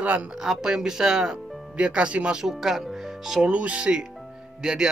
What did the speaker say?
Apa yang bisa dia kasih masukan, solusi. Dia.